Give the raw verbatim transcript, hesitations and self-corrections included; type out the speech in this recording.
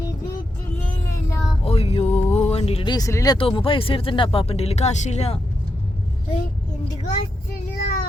അയ്യോ, വണ്ടിയിൽ ഡീസലില്ല. തോമ്പ് പൈസ എടുത്തിട്ടുണ്ട്, അപ്പാപ്പന്റെ കയ്യിൽ കാശില്ല. എന്ത്?